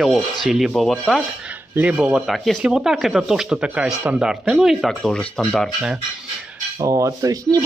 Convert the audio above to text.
Опции, либо вот так, либо вот так. Если вот так, это то, что такая стандартная. Ну и так тоже стандартная. Вот, то есть.